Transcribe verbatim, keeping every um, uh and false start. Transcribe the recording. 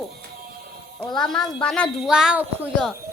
Olamaz, bana dua okuyor.